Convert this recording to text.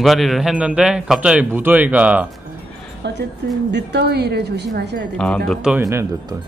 분갈이를 했는데 갑자기 무더위가. 어쨌든 늦더위를 조심하셔야 됩니다. 아, 늦더위네, 늦더위.